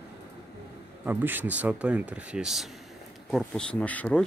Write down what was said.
Обычный SATA интерфейс. Корпус у нас широкий.